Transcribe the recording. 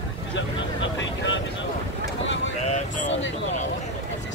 Is that No.